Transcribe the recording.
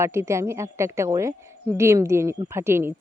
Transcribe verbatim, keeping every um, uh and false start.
বাটিতে আমি একটা একটা করে ডিম দিয়ে ফাটিয়ে নিচ্ছি।